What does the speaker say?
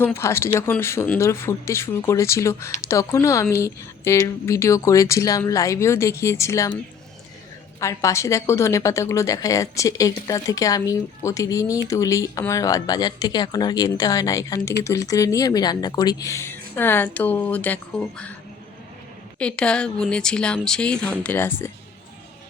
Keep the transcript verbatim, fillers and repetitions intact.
First যখন সুন্দর ফুটতে শুরু করেছিল তখনও আমি এর ভিডিও করেছিলাম, লাইভেও দেখিয়েছিলাম। আর পাশে দেখো ধনে পাতাগুলো দেখা যাচ্ছে, এটা থেকে আমি প্রতিদিনই তুলি, আমার বাজার থেকে এখন আর কিনতে হয় না, এখান থেকে তুলে তুলে নিয়ে আমি রান্না করি। তো দেখো এটা বুনেছিলাম সেই ধনতেরাসে।